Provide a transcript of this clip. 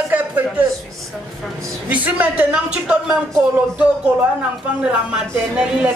Qu'est prêté. Ici maintenant, tu donnes même colo, deux colo à un enfant de la maternelle, il est